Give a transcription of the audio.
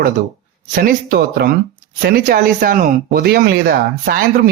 శని స్తోత్రం, శని చాలీసాను ఉదయం లేదా సాయంత్రం.